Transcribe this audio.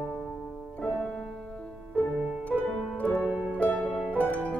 (no speech)